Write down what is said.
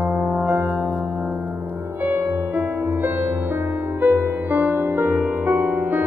(no speech)